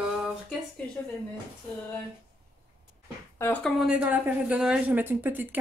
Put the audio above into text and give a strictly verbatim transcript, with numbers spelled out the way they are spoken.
Alors, qu'est-ce que je vais mettre? Alors, comme on est dans la période de Noël, je vais mettre une petite